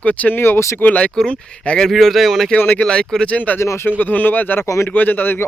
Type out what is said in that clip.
করছেন নি অবশ্যই করে লাইক করুন। আগের ভিডিওটায় অনেকে অনেকে লাইক করেছেন, তার জন্য অসংখ্য ধন্যবাদ। যারা কমেন্ট করেছেন তাদেরকে।